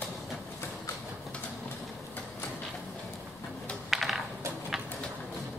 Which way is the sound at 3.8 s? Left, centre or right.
Centre.